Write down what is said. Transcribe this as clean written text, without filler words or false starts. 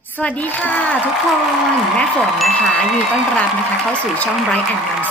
สวัสดีค่ะทุกคนแม่ฝนนะคะยินดีต้อนรับนะคะเข้าสู่ช่อง Bright and Mom.